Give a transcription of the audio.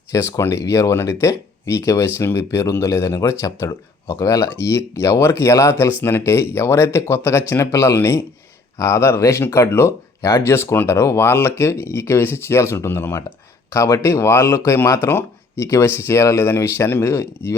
చేసుకోండి. విఆర్ఓని అడిగితే ఈకేవైసీలో మీ పేరు ఉందో లేదని కూడా చెప్తాడు. ఒకవేళ ఎవరికి ఎలా తెలుస్తుందంటే, ఎవరైతే కొత్తగా చిన్నపిల్లల్ని ఆధార్ రేషన్ కార్డులో యాడ్ చేసుకుంటారో వాళ్ళకి ఈకేవైసీ చేయాల్సి ఉంటుందన్నమాట. కాబట్టి వాళ్ళకి మాత్రం ఈకేవైసీ చేయాలా లేదనే విషయాన్ని మీరు.